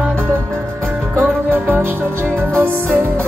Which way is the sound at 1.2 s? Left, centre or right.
Right.